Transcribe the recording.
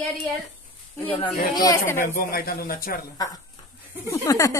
Ariel. Ni este me ahí dando una charla.